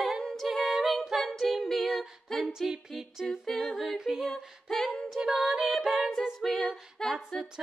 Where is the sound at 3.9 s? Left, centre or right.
Centre.